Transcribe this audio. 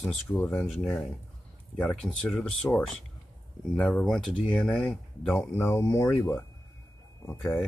School of Engineering. You got to consider the source. Never went to DNA, don't know Moriba. Okay.